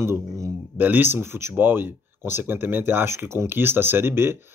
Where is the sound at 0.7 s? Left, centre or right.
Right.